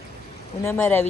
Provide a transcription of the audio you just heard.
Una maravilla.